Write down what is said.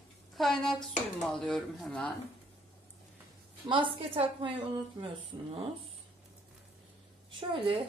Kaynak suyumu alıyorum hemen. Maske takmayı unutmuyorsunuz. Şöyle.